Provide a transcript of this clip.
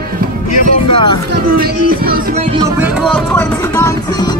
Ngiyabonga. Discovery East Coast Radio Big World 2019.